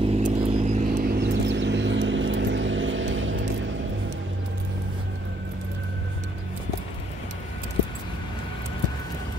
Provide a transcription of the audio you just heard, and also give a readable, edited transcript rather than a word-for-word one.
(no speech)